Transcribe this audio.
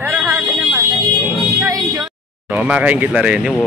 Pero happy naman. Like, we are enjoying. No, makainggit la reni, o.